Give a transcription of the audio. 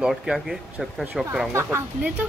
लौट के आके छत का शौक कराऊंगा। आपने तो।